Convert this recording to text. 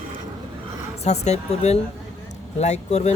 Subscribe করবেন, like করবেন।